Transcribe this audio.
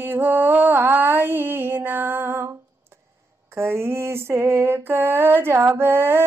हो आई ना। कैसे क जाबे।